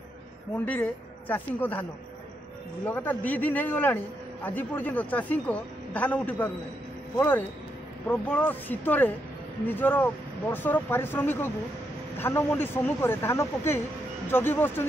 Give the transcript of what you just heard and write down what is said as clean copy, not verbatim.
ମଣ୍ଡିରେ ଚାଷୀଙ୍କ ଧାନ ଲଗାତାର 2 ଦିନ ହେଇଗଲାଣି, ଆଜି ପର୍ଯ୍ୟନ୍ତ ଚାଷୀଙ୍କ ଧାନ ଉଠି ପାରୁନାହିଁ। ଫଳରେ ପ୍ରବଳ ଶୀତରେ ନିଜର ବର୍ଷର ପାରିଶ୍ରମିକକୁ ଧାନ ମଣ୍ଡି ସମ୍ମୁଖରେ ଧାନ ପକାଇ ଜଗି ବସୁଛନ୍ତି।